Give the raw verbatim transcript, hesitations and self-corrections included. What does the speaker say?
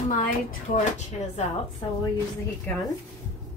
My torch is out, so we'll use the heat gun.